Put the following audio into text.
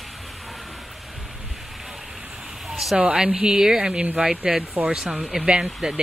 So I'm here, I'm invited for some event that